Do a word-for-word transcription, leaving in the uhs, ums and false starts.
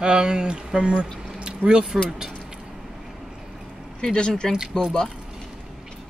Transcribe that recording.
Um, from Real Fruit. She doesn't drink boba.